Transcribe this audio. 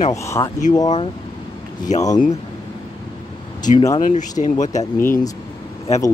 How hot you are? Young? Do you not understand what that means?